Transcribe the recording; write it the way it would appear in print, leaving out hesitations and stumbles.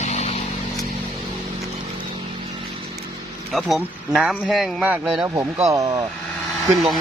ครับผมน้ำแห้งมากเลยนะผมก็ ขึ้นลง